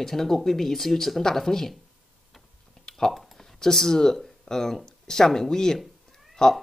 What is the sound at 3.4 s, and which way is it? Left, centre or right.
Speech, centre.